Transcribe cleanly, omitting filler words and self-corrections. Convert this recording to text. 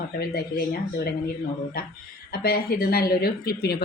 NOTA വലുതാക്കി കഴിഞ്ഞാൽ ഇതിവിടെ ഇങ്ങനെ ഇരുന്നോളൂ കേട്ടോ. അപ്പോൾ ഇത് നല്ലൊരു ക്ലിപ്പിന്.